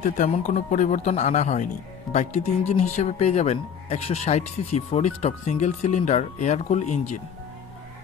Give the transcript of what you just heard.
তেমন কোনো পরিবর্তন আনা হয়নি। বাইকটিতে ইঞ্জিন হিসেবে পেয়ে যাবেন 160 cc 4 stroke single cylinder air cool engine.